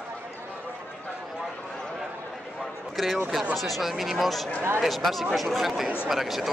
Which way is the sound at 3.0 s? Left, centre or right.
Centre.